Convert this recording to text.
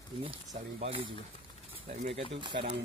Ini saling bagi juga. Tapi mereka itu kadang.